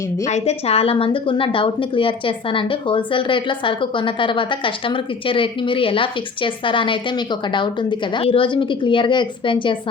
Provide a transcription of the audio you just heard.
అయితే చాలా మందికి ఉన్న డౌట్ ని క్లియర్ చేస్తానండి. హోల్సేల్ రేట్ లో సరుకు కొన్న తర్వాత కస్టమర్కి ఇచ్చే రేట్ ని మీరు ఎలా ఫిక్స్ చేస్తారా అని అయితే మీకు ఒక డౌట్ ఉంది కదా. ఈ రోజు మీకు క్లియర్ గా ఎక్స్ప్లెయిన్ చేస్తాను.